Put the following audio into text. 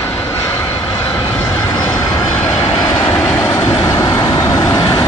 (no speech)